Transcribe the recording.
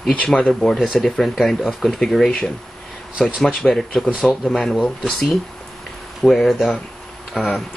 Each motherboard has a different kind of configuration, so it's much better to consult the manual to see where the